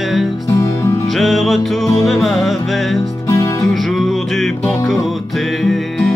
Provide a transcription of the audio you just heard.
Je retourne ma veste, toujours du bon côté.